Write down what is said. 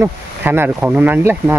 खानाहरू खुवाउनु नानीलाई।